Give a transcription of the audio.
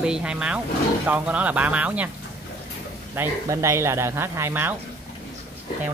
Bi hai máu, con của nó là ba máu nha. Đây bên đây là đờ hết hai máu. Heo.